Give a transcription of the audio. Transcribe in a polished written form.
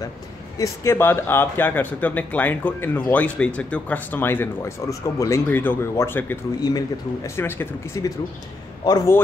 है। इसके बाद आप क्या कर सकते हो, अपने क्लाइंट को इनवॉइस भेज सकते हो, कस्टमाइज इनवॉइस, और उसको वो लिंक भेज दोगे व्हाट्सएप के थ्रू, ईमेल के थ्रू, SMS के थ्रू, किसी भी थ्रू, और वो।